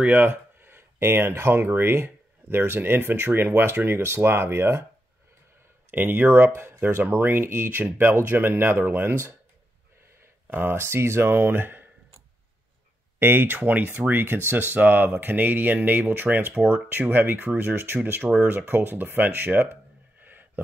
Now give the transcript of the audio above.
And Hungary. There's an infantry in Western Yugoslavia. In Europe, there's a Marine each in Belgium and Netherlands. Sea Zone A23 consists of a Canadian naval transport, two heavy cruisers, two destroyers, a coastal defense ship. The